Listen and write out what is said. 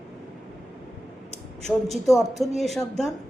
সঞ্চিত অর্থ নিয়ে সাবধান।